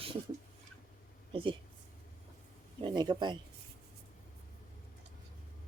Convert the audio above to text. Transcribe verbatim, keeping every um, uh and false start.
ไปสิ ไปไหนก็ไป